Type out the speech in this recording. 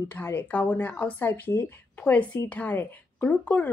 ထားတဲ့ကာဗွန်ဒိုင်အောက်ဆိုက်ဖြင့်ဖွဲ့စည်းထားတဲ့ glucose။